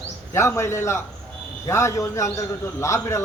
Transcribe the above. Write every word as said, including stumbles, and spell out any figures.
त्या महिलेला ह्या योजनेअंतर्गत जो लाभ मिळाला.